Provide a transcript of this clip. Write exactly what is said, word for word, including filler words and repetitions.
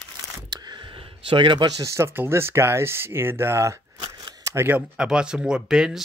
So I got a bunch of stuff to list, guys, and uh, I got I bought some more bins.